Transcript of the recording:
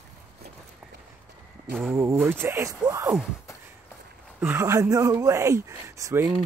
Whoa, what's this? Whoa! Oh, no way! Swing.